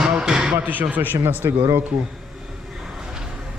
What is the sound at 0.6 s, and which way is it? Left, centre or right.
Speech, right.